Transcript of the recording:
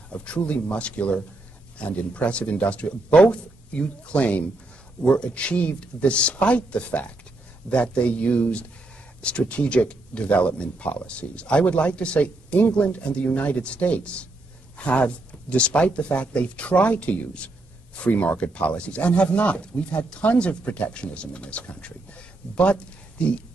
Of truly muscular and impressive industrial, both, you claim, were achieved despite the fact that they used strategic development policies. I would like to say England and the United States have, despite the fact they've tried to use free market policies and have not. We've had tons of protectionism in this country. But the